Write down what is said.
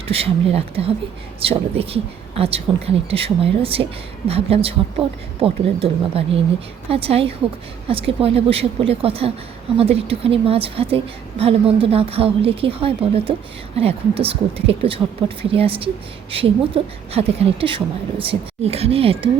একটু সামলে রাখতে হবে। চলো দেখি, আজ যখন খানিকটা সময় রয়েছে ভাবলাম ঝটপট পটলের দোলমা বানিয়ে নিই। আর যাই হোক, আজকে পয়লা বৈশাখ বলে কথা, আমাদের একটুখানি মাছ ভাতে ভালো মন্দ না খাওয়া হলে কি হয় বলো তো? আর এখন তো স্কুল থেকে একটু ঝটপট ফিরে আসছি, সেই মতো হাতে খানিকটা সময় রয়েছে। এখানে এত